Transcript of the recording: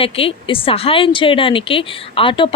సహాయం చేయడానికి ఆటో.